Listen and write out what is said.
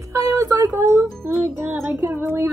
I was like, oh my god, I can't believe